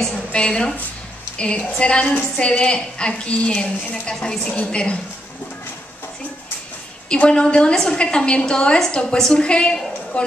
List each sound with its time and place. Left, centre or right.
0.0 s a woman's voice: centre
7.2 s a woman's voice: left